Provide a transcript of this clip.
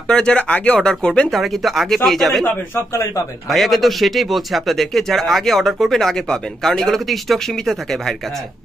আপনারা যারা আগে অর্ডার করবেন তারা কিন্তু আগে পেয়ে যাবেন, সব কালারই পাবেন। ভাইয়া কিন্তু সেটাই বলছে আপনাদেরকে, যারা আগে অর্ডার করবেন আগে পাবেন, কারণ এগুলো কিন্তু স্টক সীমিত থাকে ভাইয়ের কাছে।